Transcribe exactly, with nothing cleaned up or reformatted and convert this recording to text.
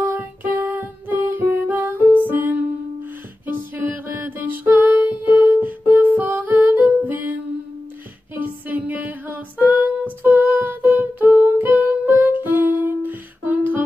Wolken, die über uns sind. Ich höre die Schreie der Vogel im Wind. Ich singe aus Angst vor dem Dunkeln mein Lied und